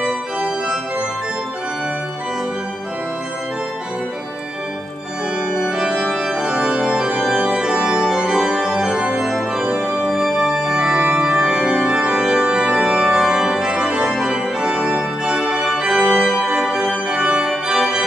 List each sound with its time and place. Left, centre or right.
5.5 s organ: centre
9.8 s music: centre
10.5 s organ: centre